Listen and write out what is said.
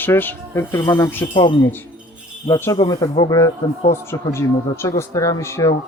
Krzyż, ten, który ma nam przypomnieć, dlaczego my tak w ogóle ten post przechodzimy, dlaczego staramy się.